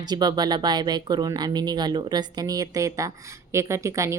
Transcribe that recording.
आजीबाबाला bye bye करून आम्ही निघालो. रस्त्याने येता येता एका ठिकाणी.